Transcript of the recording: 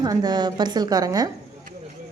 அந்த பரிசல்காரங்க.